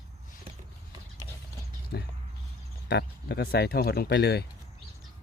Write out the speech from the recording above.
นะ ตัดแล้วก็ใส่ท่อหดลงไปเลย